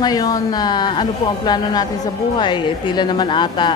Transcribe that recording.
Ngayon, ano po ang plano natin sa buhay? Eh, tila naman ata.